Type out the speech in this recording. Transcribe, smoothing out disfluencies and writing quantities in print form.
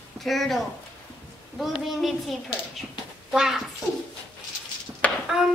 Turtle. Blue banded sea perch. Wrasse.